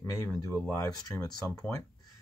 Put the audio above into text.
May even do a live stream at some point.